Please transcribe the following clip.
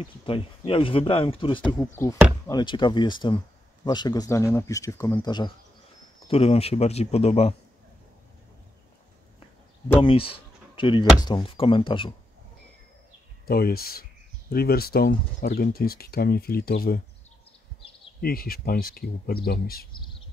I tutaj ja już wybrałem, który z tych łupków, ale ciekawy jestem waszego zdania. Napiszcie w komentarzach, który wam się bardziej podoba. Domis czy Riverstone w komentarzu. To jest Riverstone, argentyński kamień filitowy i hiszpański łupek Domis.